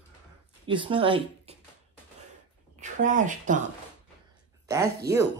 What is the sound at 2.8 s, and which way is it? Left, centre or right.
Speech, right.